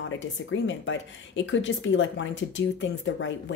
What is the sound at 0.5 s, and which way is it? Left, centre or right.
A woman's voice, left.